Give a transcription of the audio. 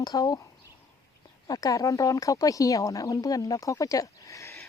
เขา อากาศร้อนๆเขาก็เหี่ยวนะเพื่อนๆแล้วเขาก็จะ